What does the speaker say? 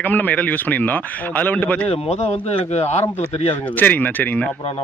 நம்ம இறால் யூஸ் பண்ணியிருந்தோம். அதில் வந்துட்டு பார்த்தீங்கன்னா வந்து எனக்கு ஆரம்பத்தில் தெரியாதுங்க. சரிங்கண்ணா, சரிங்கண்ணா. அப்புறம்.